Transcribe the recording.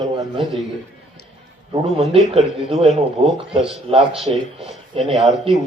કરવા ન જઈએ. રૂડું મંદિર કરી દીધું, એનો ભોગ લાગશે, એની આરતી.